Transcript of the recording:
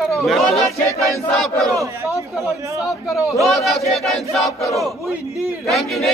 2006 का इंसाफ करो। इंसाफ करो, इंसाफ करो। 2006 का इंसाफ करो। We need.